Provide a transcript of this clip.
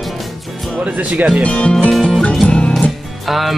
What is this you got here?